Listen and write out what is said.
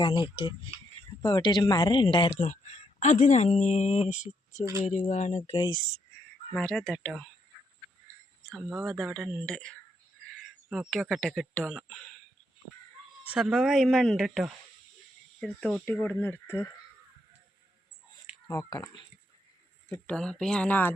ാനായിട്ട്. അപ്പോൾ അവിടെ ഒരു മരം ഉണ്ടായിരുന്നു, അതിനന്വേഷിച്ച് വരുവാണ് ഗൈസ്. മരം കേട്ടോ, സംഭവം അതവിടെ ഉണ്ട്. നോക്കി നോക്കട്ടെ കിട്ടുമെന്ന്. സംഭവം അയിമ ഉണ്ട് കേട്ടോ. ഒരു തോട്ടി കൊടുന്നെടുത്ത് നോക്കണം കിട്ടുമെന്ന്. അപ്പോൾ ഞാൻ.